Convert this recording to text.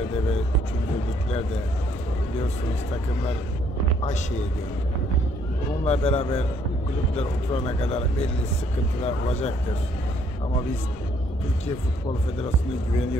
Ve 3. liglerde biliyorsunuz takımlar AŞ'ye döndü. Bununla beraber kulüpler oturana kadar belli sıkıntılar olacaktır. Ama biz Türkiye Futbol Federasyonu'na güveniyoruz.